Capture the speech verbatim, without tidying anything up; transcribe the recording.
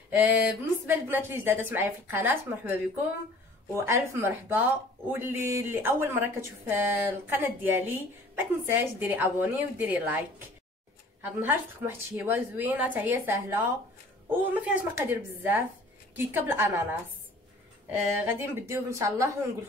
آه بالنسبة للبنات اللي جدادات معايا في القناة، مرحبا بكم وألف مرحبا. واللي اللي أول مرة كتشوف القناة ديالي ما تنساش ديري abonner وديري like. هاد النهار جبت لكم واحد الشهيوه زوينة حتى هي سهلة وما فيهاش مقادير بزاف، كيكة بالاناناس. آه غادي نبداو ان شاء الله ونقول.